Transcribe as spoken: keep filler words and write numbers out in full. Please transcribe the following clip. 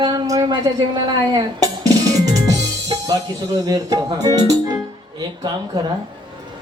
मुळे माझ्या जीवनाला आहे अर्थ. बाकी सगळं व्यर्थ. हा, एक काम करा.